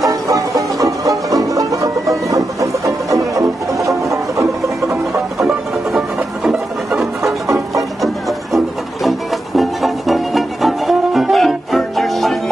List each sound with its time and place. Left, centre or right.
0.0 s music: right
9.6 s music: centre